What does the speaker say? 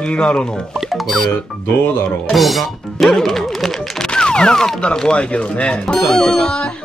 気になるの。これどうだろう。生姜いけるかな。辛かったら怖いけどね。ちゃんとか。